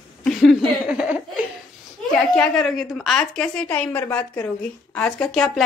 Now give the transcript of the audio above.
क्या क्या करोगे तुम आज? कैसे टाइम बर्बाद करोगे? आज का क्या प्लान?